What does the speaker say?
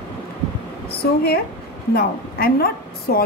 So here now I am not solving.